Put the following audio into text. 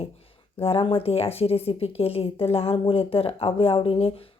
घरामध्ये अशी रेसिपी केली तर लहान मुले तर आवडीआवडीने.